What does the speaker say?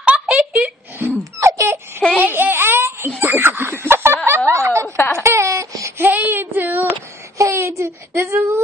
Okay. Hey. Shut up. Hey YouTube. Hey YouTube. This is.